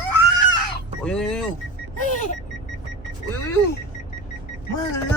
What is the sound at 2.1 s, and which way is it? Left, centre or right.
Alarm clock, centre.